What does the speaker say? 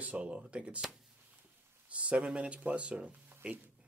Solo. I think it's 7 minutes plus or 8.